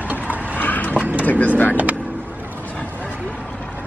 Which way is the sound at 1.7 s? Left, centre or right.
Right.